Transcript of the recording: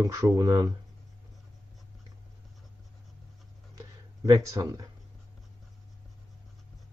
Funktionen växande.